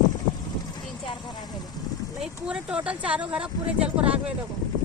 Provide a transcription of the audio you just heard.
तीन चार घर। नहीं, पूरे टोटल चारों घर पूरे जल को राख हुए देखो।